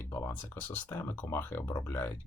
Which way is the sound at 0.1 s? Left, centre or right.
Left.